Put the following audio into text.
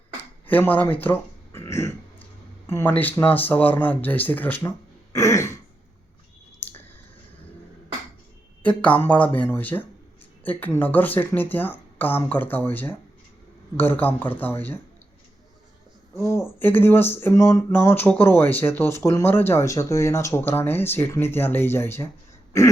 હે મારા મિત્રો, મનીષના સવારના જય શ્રી કૃષ્ણ. એક કામવાળા બેન હોય છે, એક નગર શેઠને ત્યાં કામ કરતા હોય છે, ઘરકામ કરતા હોય છે. તો એક દિવસ એમનો નાનો છોકરો હોય છે, તો સ્કૂલમાં રજા હોય છે, તો એના છોકરાને શેઠની ત્યાં લઈ જાય છે.